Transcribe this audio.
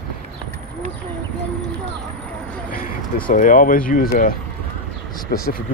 So they always use a specific